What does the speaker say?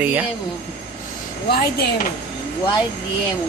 YDM. YDM.